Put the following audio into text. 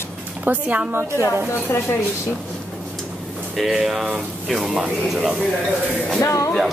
Possiamo chiedere. Preferisci? E io non mangio gelato. A me non piace.